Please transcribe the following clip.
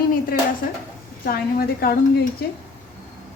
नित्रेल असं चाळणीमध्ये काढून घ्यायचे.